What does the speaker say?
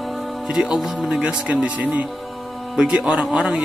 Jadi Allah menegaskan di sini bagi orang-orang.